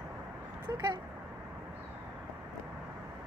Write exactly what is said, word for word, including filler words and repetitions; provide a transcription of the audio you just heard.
It's okay.